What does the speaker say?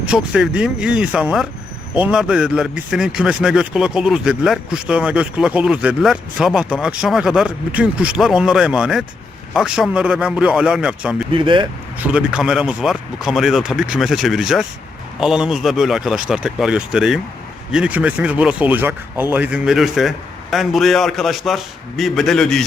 Çok sevdiğim iyi insanlar. Onlar da dediler biz senin kümesine göz kulak oluruz dediler. Kuşlarına göz kulak oluruz dediler. Sabahtan akşama kadar bütün kuşlar onlara emanet. Akşamları da ben buraya alarm yapacağım. Bir de şurada bir kameramız var. Bu kamerayı da tabii kümese çevireceğiz. Alanımız da böyle arkadaşlar, tekrar göstereyim. Yeni kümesimiz burası olacak. Allah izin verirse. Ben buraya arkadaşlar bir bedel ödeyeceğim.